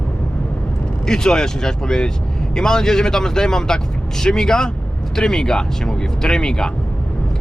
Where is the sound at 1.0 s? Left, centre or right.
Centre.